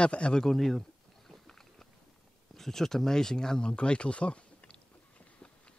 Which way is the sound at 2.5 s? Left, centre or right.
Centre.